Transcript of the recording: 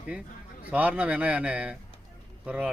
స్వర్ణ వినయ్ అనే కుర్రవాడు.